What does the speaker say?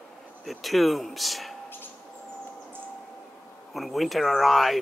The tombs. When winter arrives.